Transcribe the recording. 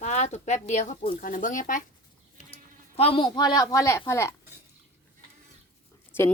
ป้าตัวแป๊บเดียวข้าวปุ้นเขานะเบิ้งไงไป พอหมูพอแล้วพอแล้วพอแล้ว